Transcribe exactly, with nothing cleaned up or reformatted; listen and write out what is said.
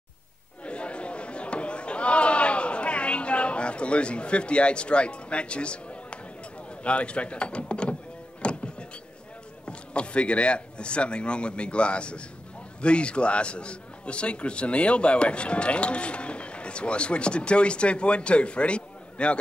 After losing fifty-eight straight matches, Dart extractor. I've figured out there's something wrong with me glasses. These glasses. The secret's in the elbow action, Tangles. That's why I switched to Tooheys two point two, Freddie. Now I